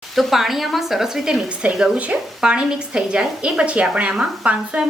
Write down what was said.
તો પાણી આમાં સરસ રીતે મિક્સ થઈ ગયું છે. પાણી મિક્સ થઈ જાય એ પછી આપણે આમાં 500